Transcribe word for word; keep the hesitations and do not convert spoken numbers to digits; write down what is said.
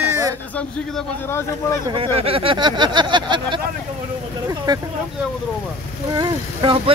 چې سم شي کې دا پسې راشه مړه چې پسې کوم ځای ودرومه.